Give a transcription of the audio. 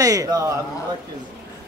لا عم مركز.